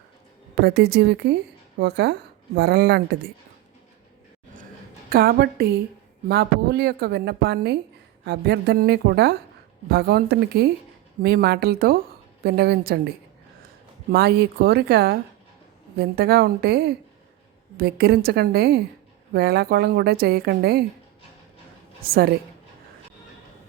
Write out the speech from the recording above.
ప్రతి జీవికి ఒక వరం లాంటిది. కాబట్టి మా పువ్వుల యొక్క విన్నపాన్ని, అభ్యర్థనని కూడా భగవంతునికి మీ మాటలతో విన్నవించండి. మా ఈ కోరిక వింతగా ఉంటే వెక్కిరించకండి, వేళాకోళం కూడా చేయకండి. సరే.